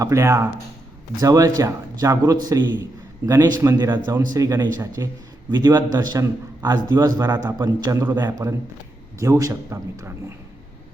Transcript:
आपल्या जवळच्या जागृत श्री गणेश मंदिरात जाऊन श्री गणेशाचे विधिवत दर्शन आज दिवसभरात आपण चंद्रोदयापर्यंत घेऊ शकता मित्रांनो.